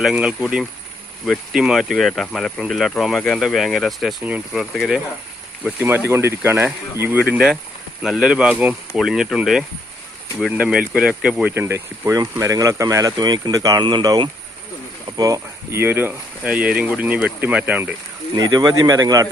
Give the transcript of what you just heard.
സ്ഥലങ്ങൾ കൂടിയും വെട്ടിമാറ്റുക കേട്ടാ. മലപ്പുറം ജില്ലാ ട്രോമാ കെയറിന്റെ വേങ്ങര സ്റ്റേഷൻ യൂണിറ്റ് പ്രവർത്തകരെ വെട്ടിമാറ്റിക്കൊണ്ടിരിക്കുകയാണ്. ഈ വീടിന്റെ നല്ലൊരു ഭാഗവും പൊളിഞ്ഞിട്ടുണ്ട്. വീടിന്റെ മേൽക്കൂരയൊക്കെ പോയിട്ടുണ്ട്. ഇപ്പോഴും മരങ്ങളൊക്കെ മേലെ തൂങ്ങിക്കൊണ്ട് കാണുന്നുണ്ടാവും. അപ്പോൾ ഈ ഒരു ഏരിയയും കൂടി ഇനി വെട്ടിമാറ്റാനുണ്ട്. നിരവധി മരങ്ങളാണ്.